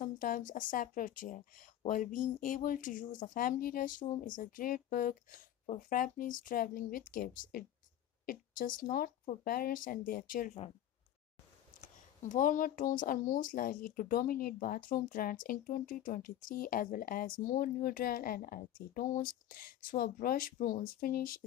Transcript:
sometimes a separate chair. While being able to use a family restroom is a great perk for families traveling with kids, it's just not for parents and their children. Warmer tones are most likely to dominate bathroom trends in 2023, as well as more neutral and earthy tones, so a brushed bronze finish